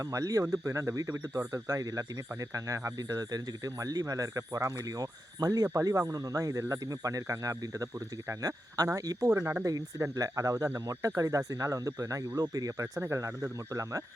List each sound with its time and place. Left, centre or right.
0.0 s speech: right